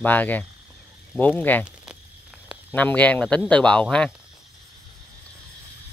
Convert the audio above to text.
3 gang, 4 gang, 5 gang là tính từ bầu ha.